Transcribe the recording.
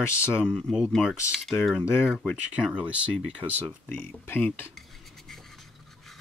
Some mold marks there and there, which you can't really see because of the paint.